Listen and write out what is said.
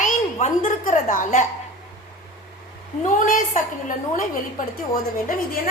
ஐன் வந்திருக்கிறதால Nuno சக்கினுள்ள நூனை வெளிப்படுத்தி ஓத வேண்டும். இது என்ன?